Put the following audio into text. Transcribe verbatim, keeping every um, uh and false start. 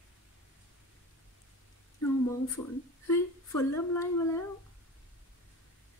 เรามองฝน เฮ้ย ฝนเริ่มไล่มาแล้ว